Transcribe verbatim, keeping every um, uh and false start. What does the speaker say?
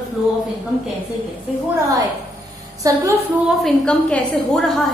Flow of income कैसे कैसे हो रहा है, circular flow of income कैसे हो रहा है।